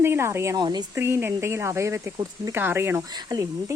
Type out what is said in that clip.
എന്തെങ്കിലും അറിയണോ? അല്ലെങ്കിൽ സ്ത്രീന്റെ എന്തെങ്കിലും അവയവത്തെക്കുറിച്ച് നിങ്ങൾക്ക് അറിയണോ? അല്ല.